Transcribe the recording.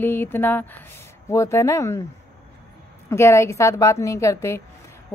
इतना वो होता है ना, गहराई के साथ बात नहीं करते।